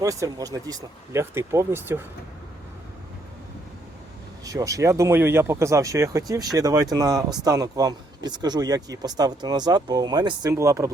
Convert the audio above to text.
Простір, можна дійсно лягти повністю. Що ж, я думаю, я показав, що я хотів. Ще давайте на останок вам підскажу, як її поставити назад, бо у мене з цим була проблема.